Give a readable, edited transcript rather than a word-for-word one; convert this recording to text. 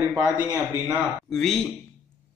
பார்த்தீங்க அப்படின்னா வி.